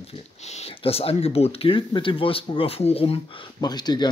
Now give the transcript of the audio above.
Das Angebot gilt mit dem Wolfsburger Forum, mache ich dir gerne.